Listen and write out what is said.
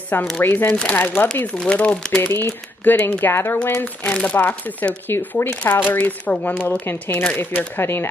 Some raisins, and I love these little bitty Good and Gather ones, and the box is so cute. 40 calories for one little container if you're cutting